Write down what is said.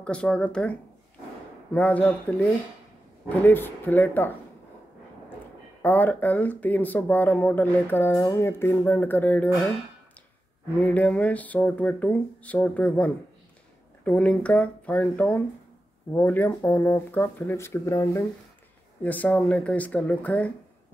आपका स्वागत है। मैं आज आपके लिए फिलिप्स फिलेटा RL 312 model लेकर आया हूँ। ये 3 बैंड का रेडियो है, मीडियम है, short wave 2, short wave 1, tuning का, fine tone, volume on off का, फिलिप्स की ब्रांडिंग। ये सामने का इसका लुक है।